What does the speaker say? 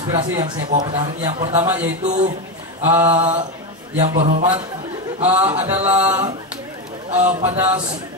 Inspirasi yang saya bawa pada hari ini yang pertama yaitu yang berhormat adalah pada.